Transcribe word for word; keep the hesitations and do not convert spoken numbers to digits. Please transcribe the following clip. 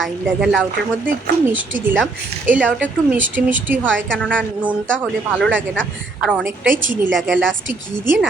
Time লাগে। লাউটার মধ্যে একটু মিষ্টি দিলাম। এই লাউটা একটু মিষ্টি মিষ্টি হয়, কেননা নোনতা হলে ভালো লাগে না, আর অনেকটাই চিনি লাগে। লাস্টে ঘি দিয়ে না।